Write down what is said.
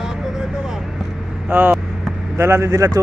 Oh, dala ni Dila.